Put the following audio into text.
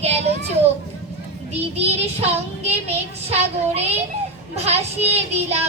গেল চোখ। দিদির সঙ্গে মেঘসাগরে ভাসিয়ে দিলাম।